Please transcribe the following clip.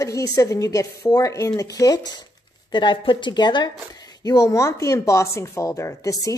Adhesive, and you get 4 in the kit that I've put together. You will want the embossing folder. The